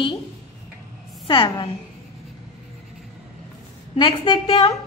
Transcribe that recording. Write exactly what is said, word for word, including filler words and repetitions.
Seven. Next देखते हैं हम।